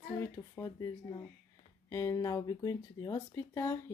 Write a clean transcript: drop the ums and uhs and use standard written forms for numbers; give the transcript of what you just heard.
3 to 4 days now, and I'll be going to the hospital.